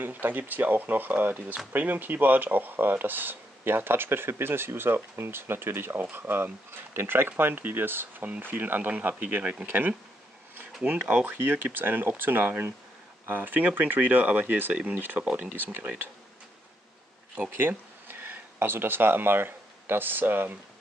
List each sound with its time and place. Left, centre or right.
0.0 s speech: right
9.7 s speech: right
15.5 s speech: right
17.5 s speech: right